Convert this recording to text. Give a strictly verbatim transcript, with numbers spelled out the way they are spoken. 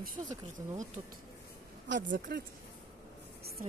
Все закрыто, но вот тут ад закрыт.